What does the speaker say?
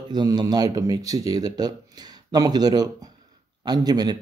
ഇത് നന്നായിട്ട് മിക്സ് ചെയ്തിട്ട് നമുക്കിതൊരു 5 മിനിറ്റ്.